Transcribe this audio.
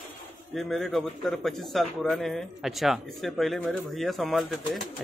ये मेरे कबूतर 25 साल पुराने हैं। अच्छा। इससे पहले मेरे भैया संभालते थे।